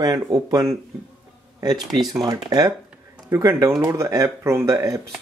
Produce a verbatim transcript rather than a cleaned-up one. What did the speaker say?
And open H P Smart app. You can download the app from the App Store.